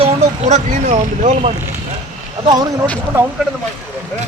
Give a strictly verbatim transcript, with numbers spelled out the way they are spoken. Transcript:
ತಗೊಂಡು ಪೂರಾ ಕ್ಲೀನ್ ಒಂದು ಲೆವೆಲ್ ಮಾಡಿದ್ರೆ, ಅದು ಅವನಿಗೆ ನೋಟಿಸ್ ಕೊಟ್ಟು ಅವ್ನ ಕಡೆಯಿಂದ ಮಾಡ್ತಿದ್ರೆ.